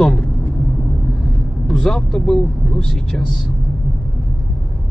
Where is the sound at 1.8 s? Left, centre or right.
Centre.